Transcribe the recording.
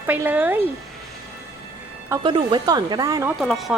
ไปเลย เอากระดูกไว้ก่อนก็ได้เนาะตัวละคร